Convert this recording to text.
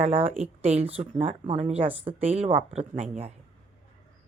त्याला एक तेल सुटणार, म्हणून मी जास्त तेल वापरत नाही आहे.